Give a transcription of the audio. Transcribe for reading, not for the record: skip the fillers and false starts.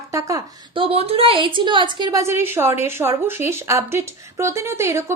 টাকা। তো বন্ধুরা, এই ছিল আজকের বাজারে স্বর্ণের সর্বশেষ আপডেট। প্রতিনিয়ত এরকম।